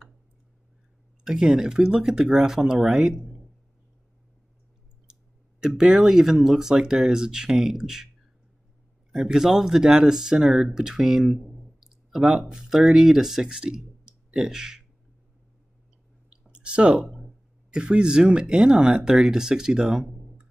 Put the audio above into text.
Again, if we look at the graph on the right, it barely even looks like there is a change, right? Because all of the data is centered between about 30 to 60-ish. So if we zoom in on that 30 to 60 though,